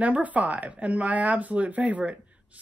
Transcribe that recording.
Number 5, and my absolute favorite,